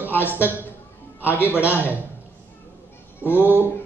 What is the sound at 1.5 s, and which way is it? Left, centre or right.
Speech, right.